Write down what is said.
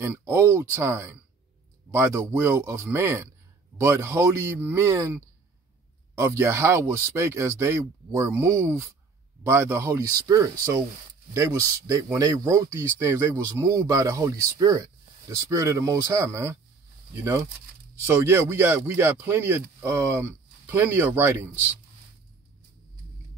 In old time by the will of man, but holy men of Yahweh spake as they were moved by the Holy Spirit. So when they wrote these things, they was moved by the Holy Spirit, the Spirit of the Most High, man. You know? So yeah, we got plenty of writings.